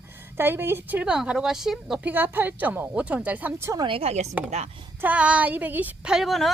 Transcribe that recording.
자, 227번 가로가 10, 높이가 8.5, 5,000원짜리 3,000원에 가겠습니다. 자, 228번은.